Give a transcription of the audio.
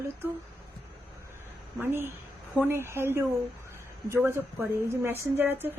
তো? মানে ফোনে হ্যালো যোগাযোগ করে, এই যে মেসেঞ্জার আছে।